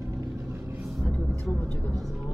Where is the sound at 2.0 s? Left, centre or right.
Centre.